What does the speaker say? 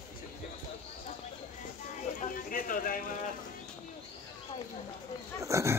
ありがとうございます。